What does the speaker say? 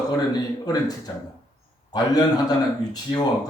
어린이 어린 책자입니다. 관련 한자는 유치원.